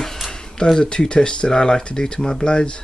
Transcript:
Those are two tests that I like to do to my blades.